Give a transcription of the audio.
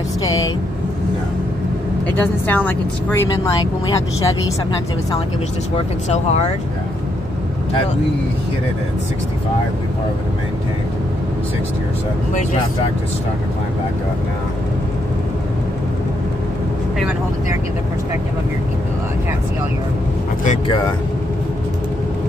Stay. No. It doesn't sound like it's screaming like when we had the Chevy, sometimes it would sound like it was just working so hard. Yeah. Had we hit it at 65, we probably would have maintained 60 or so. As a matter of fact, it's starting to climb back up now. I want to hold it there and get the perspective of your people. I can't see all your... I think